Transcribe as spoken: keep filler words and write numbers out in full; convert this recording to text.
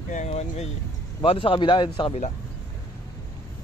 Kaya nga one way. Baka doon sa kabila, doon sa kabila.